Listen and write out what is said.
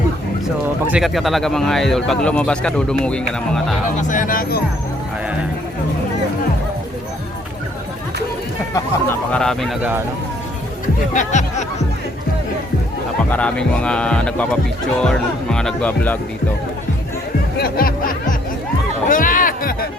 So pag sikat ka talaga mga idol, pag lumabas ka, dudumugin ka ng mga tao. Masaya na ako. Ayan. So, napakaraming nag-ano. Napakaraming mga nagpapapicture, mga nagba-vlog dito. Oh.